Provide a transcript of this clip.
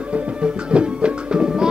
(no speech)